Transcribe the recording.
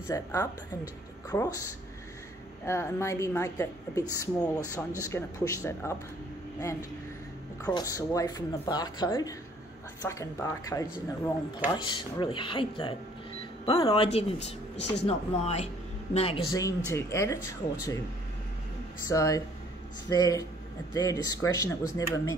That up and across, and maybe make that a bit smaller. So I'm just going to push that up and across away from the barcode. The fucking barcode's in the wrong place. I really hate that. But I didn't, this is not my magazine to edit or to, so it's there at their discretion. It was never meant.